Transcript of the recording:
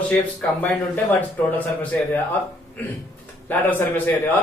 Shapes combined ఉంటే వాటి total surface area or lateral surface area.